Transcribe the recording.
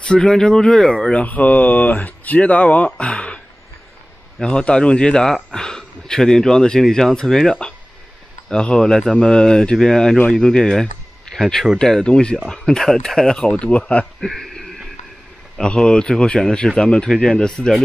四川成都车友，然后捷达王，然后大众捷达，车顶装的行李箱侧面罩，然后来咱们这边安装移动电源，看车友带的东西啊，他带了好多啊。然后最后选的是咱们推荐的4.6。